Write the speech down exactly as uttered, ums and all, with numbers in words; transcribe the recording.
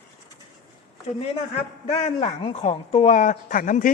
จุดนี้นะครับด้านหลังของตัวถังน้ำทิ้ง